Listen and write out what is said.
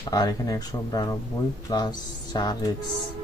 আর এখানে 192 plus 4x।